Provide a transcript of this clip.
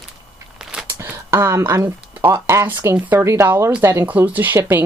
I'm asking $30. That includes the shipping.